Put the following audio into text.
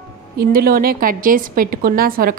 ఇందులోనే కట్ చేసి పెట్టుకున్న సొరకాయ.